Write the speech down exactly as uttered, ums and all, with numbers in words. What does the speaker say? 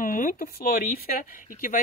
Muito florífera e que vai